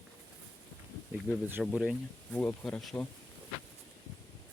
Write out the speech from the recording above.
Якби без жабуриння, було б хорошо.